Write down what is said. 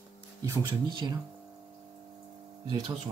Il fonctionne nickel, hein. Les électrodes sont